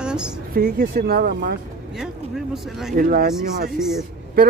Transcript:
Fíjese nada más. Ya cubrimos el año. El año, así es. Pero